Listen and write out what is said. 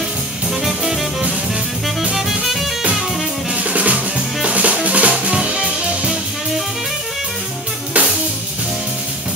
(no speech)